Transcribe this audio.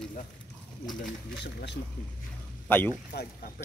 Ulan ini 11 makin. Payu. Apa?